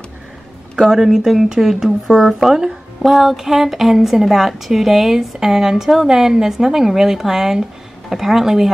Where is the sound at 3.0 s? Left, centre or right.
Centre.